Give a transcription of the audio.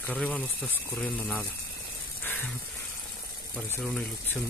Acá arriba no está escurriendo nada. Parece una ilusión.